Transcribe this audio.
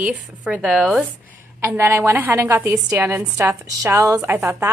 For those. And then I went ahead and got these Stan and Stuff shells. I thought that